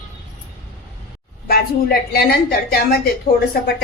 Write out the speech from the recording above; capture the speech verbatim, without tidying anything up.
बाजू उलटल्यानंतर त्यामध्ये थोडंसं बटर.